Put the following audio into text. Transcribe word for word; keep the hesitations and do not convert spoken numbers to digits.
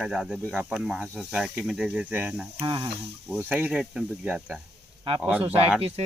ज़्यादा बिक, अपन वहाँ सोसाइटी में दे देते हैं ना, हाँ हाँ हाँ, वो सही रेट में बिक जाता है। आपको और सोसाइटी से।